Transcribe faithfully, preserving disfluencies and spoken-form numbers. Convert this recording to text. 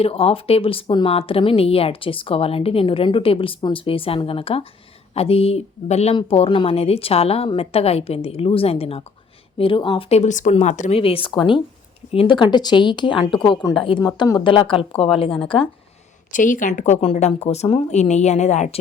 మీరు half table spoon మాత్రమే నెయ్యి యాడ్ చేసుకోవాలండి. నేను రెండు టేబుల్ స్పూన్స్ వేసాను కనుక అది బెల్లం పూర్ణం అనేది చాలా మెత్తగా అయిపోయింది, లూజ్ అయింది నాకు. మీరు half table spoon మాత్రమే వేసుకొని, ఎందుకంటే చెయ్యికి అంటుకోకుండా ఇది మొత్తం ముద్దలా కలుపుకోవాలి కనుక చెయ్యికి అంటుకోకుండా ఉండడం కోసము ఈ నెయ్యి అనేది యాడ్.